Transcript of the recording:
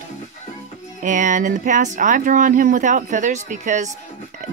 And in the past, I've drawn him without feathers because